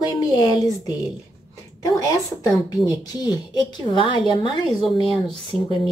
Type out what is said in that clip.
ml dele. Então, essa tampinha aqui equivale a mais ou menos 5 ml.